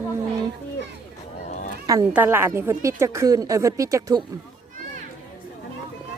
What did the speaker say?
อันตลาดนี่เพิ่นปิดจักคืนเออเพิ่นปิดจักทุ่ม?